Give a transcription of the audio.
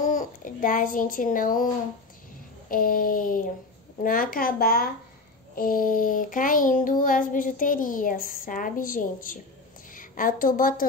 Da gente não acabar caindo as bijuterias, sabe, gente? Eu tô botando.